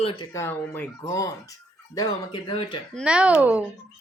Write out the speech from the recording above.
টাকা, ও মাই গড, দাও আমাকে, দাও এটা। নো।